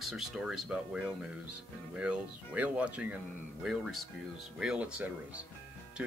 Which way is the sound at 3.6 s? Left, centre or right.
Centre.